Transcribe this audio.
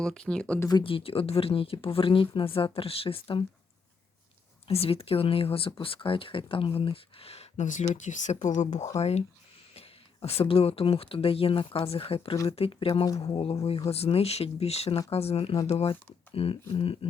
Волокні одведіть, одверніть і поверніть назад рашистам, звідки вони його запускають, хай там в них на взльоті все повибухає. Особливо тому, хто дає накази, хай прилетить прямо в голову, його знищать, більше накази надавати.